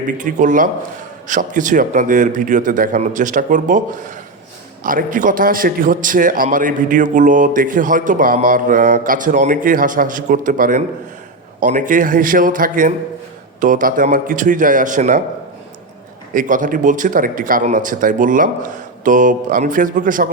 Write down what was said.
বিক্রি করলাম, সব কিছুই আপনাদের ভিডিওতে দেখানোর চেষ্টা করব। আরেকটি কথা, সেটি হচ্ছে আমার এই ভিডিওগুলো দেখে হয়তো বা আমার কাছের অনেকেই হাসাহাসি করতে পারেন, অনেকেই হেসেও থাকেন, তো তাতে আমার কিছুই যায় আসে না। এই কথাটি বলছি তার একটি কারণ আছে, তাই বললাম। তো আমি ফেসবুকে সকল